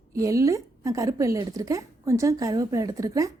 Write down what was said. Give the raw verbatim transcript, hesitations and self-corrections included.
எள்ளு, நான் கருப்பு எள்ளு எடுத்திருக்கேன். கொஞ்சம் கருவேப்பிலை எடுத்திருக்கிறேன்.